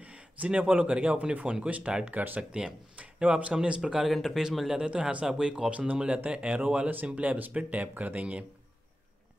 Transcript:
जिन्हें फॉलो करके आप अपने फ़ोन को स्टार्ट कर सकते हैं। जब आपके सामने इस प्रकार का इंटरफेस मिल जाता है तो यहाँ से आपको एक ऑप्शन मिल जाता है एरो वाला, सिंपली आप इस पर टैप कर देंगे।